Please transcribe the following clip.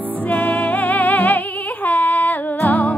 Say hello.